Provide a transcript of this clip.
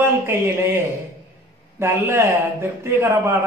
வாழ்க்கையிலே நல்ல திருப்திகரமான.